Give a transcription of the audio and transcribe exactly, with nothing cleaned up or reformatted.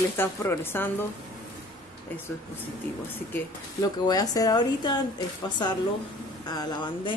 Está progresando, eso es positivo. Así que lo que voy a hacer ahorita es pasarlo a la bandeja.